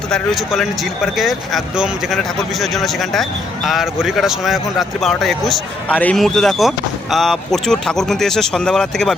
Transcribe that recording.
দাঁড়িয়ে রয়েছে কল্যাণী ঝিল পার্কের একদম যেখানে ঠাকুর বিসর্জন হয় সেখানটায়। আর ঘড়ির কাটার সময় এখন রাত্রি 12টা 21। আর এই মুহূর্তে দেখো প্রচুর ঠাকুর কিন্তু এসে সন্ধ্যাবেলা থেকে বা।